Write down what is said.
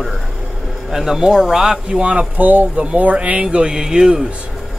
And the more rock you want to pull, the more angle you use.